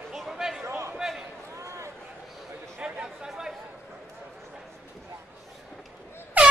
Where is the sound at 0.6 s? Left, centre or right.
Right.